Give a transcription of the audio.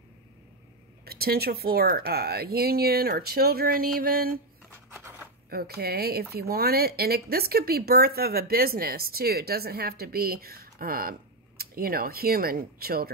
Potential for union or children even. Okay, if you want it. And this could be birth of a business too. It doesn't have to be, you know, human children.